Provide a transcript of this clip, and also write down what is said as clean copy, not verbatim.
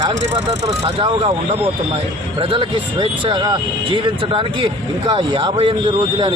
శాంతి భద్రతలు సజావుగా ఉండబోతున్నాయి. ప్రజలకి స్వేచ్ఛగా జీవించడానికి ఇంకా 58 రోజులే.